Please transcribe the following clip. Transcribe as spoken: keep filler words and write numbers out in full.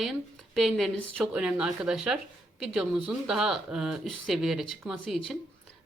Beğenileriniz çok önemli arkadaşlar. Videomuzun daha üst seviyelere çıkması için.